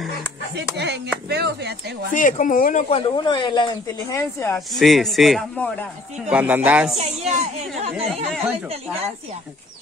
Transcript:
Sí, en el feo, fíjate, Juan. Sí, es como uno cuando uno es la inteligencia. Aquí, Sí, sí. Mora. Cuando andás. En la inteligencia.